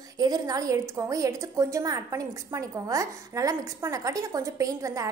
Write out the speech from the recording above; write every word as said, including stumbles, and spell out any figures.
எது இருந்தாலும் எடுத்துக்கோங்க. எடுத்து கொஞ்சமாக ஆட் பண்ணி மிக்ஸ் பண்ணிக்கோங்க. நல்லா மிக்ஸ் பண்ண காட்டி நான் கொஞ்சம் பெயிண்ட் வந்து ஆட்.